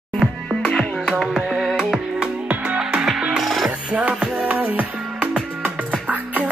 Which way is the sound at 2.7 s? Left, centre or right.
Centre.